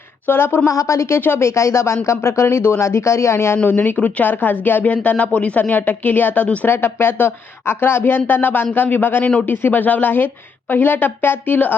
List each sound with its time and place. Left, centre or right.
0.3 s a woman's voice: left
0.7 s speech: left
1.2 s a woman's voice: left
1.5 s speech: left
3.7 s speech: left
6.7 s a woman's voice: left